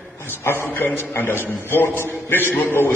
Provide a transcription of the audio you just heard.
As Africans and as we vote, let's not always